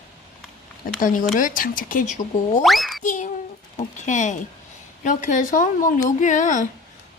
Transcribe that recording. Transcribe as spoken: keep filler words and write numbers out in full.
일단 이거를 장착해주고 띵. 오케이. 이렇게 해서 막 여기에.